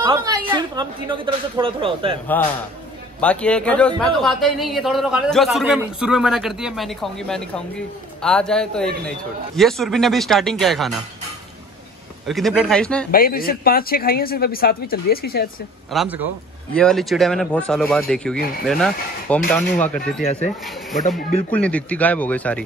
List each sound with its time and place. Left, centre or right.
0.0 s speech: centre
3.2 s speech: centre
12.3 s speech: centre
13.1 s speech: left
15.9 s speech: centre
21.5 s speech: centre